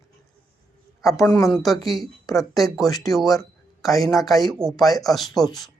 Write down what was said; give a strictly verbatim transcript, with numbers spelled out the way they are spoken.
आपण म्हणतो की प्रत्येक गोष्टीवर काही ना काही उपाय असतोच.